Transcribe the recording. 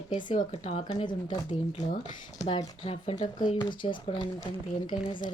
చెప్పేసి ఒక టాక్ అనేది ఉంటుంది దీంట్లో. But rough and టఫ్గా యూజ్ చేసుకోవడానికి దేనికైనా సరే.